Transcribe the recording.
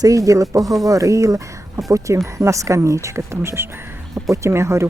Сиділи, поговорили, а потім на скам'ячки там же ж. А потім я говорю,